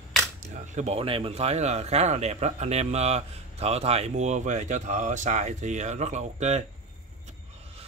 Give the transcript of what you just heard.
Cái bộ này mình thấy là khá là đẹp đó, anh em thợ thầy mua về cho thợ xài thì rất là ok.